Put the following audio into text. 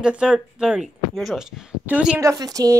Of 30, your choice. Two teams of 15.